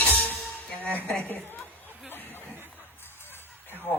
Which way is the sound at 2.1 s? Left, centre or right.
Left.